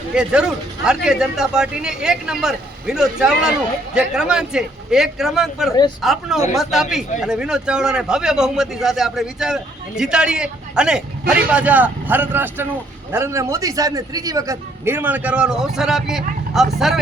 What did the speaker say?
કે જરૂર ભારતીય જનતા પાર્ટીને એક નંબર વિનોદ ચાવડાનું જે ક્રમાંક છે, એક ક્રમાંક પર આપનો મત આપી અને વિનોદ ચાવડાને ભવ્ય બહુમતી સાથે આપણે જીતાડીએ અને ફરી પાછા ભારત રાષ્ટ્રનું નરેન્દ્ર મોદી સાહેબને ત્રીજી વખત નિર્માણ કરવાનો અવસર આપીએ. આપ સર્વે.